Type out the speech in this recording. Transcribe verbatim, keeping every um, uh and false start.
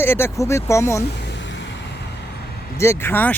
এটা খুবই কমন যে ঘাস।